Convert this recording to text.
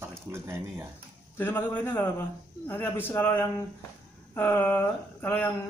Pakai kulitnya ini ya. Jadi pakai kulitnya nggak apa-apa. Nanti habis kalau yang.